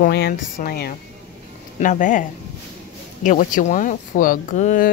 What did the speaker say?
Grand Slam. Not bad. Get what you want for a good.